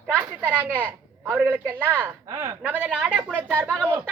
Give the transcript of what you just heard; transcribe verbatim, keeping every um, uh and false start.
காட்சி தராங்க. அவர்களுக்கெல்லாம் நமது நாடக குழு சார்பாக.